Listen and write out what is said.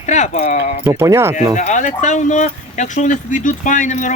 Треба. Ну, понятно. Але це воно, якщо вони собі йдуть файним.